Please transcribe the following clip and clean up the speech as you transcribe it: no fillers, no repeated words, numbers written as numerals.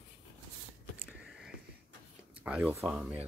Ej, jo far med.